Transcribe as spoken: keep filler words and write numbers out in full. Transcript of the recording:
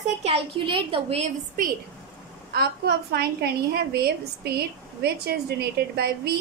Calculate the wave speed. आपको अब find करनी है wave speed which is denoted by v.